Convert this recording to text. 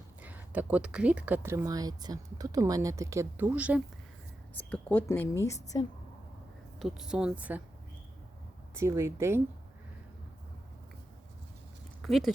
Так от квітка тримається. Тут у мене таке дуже спекотне місце. Тут сонце цілий день. Квіточка.